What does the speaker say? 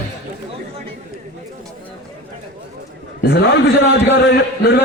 ನಾಲ್ಕು ಜನ ಆಟಗಾರರ ನಡುವೆ.